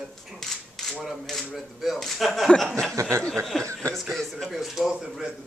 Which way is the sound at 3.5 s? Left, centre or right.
Centre.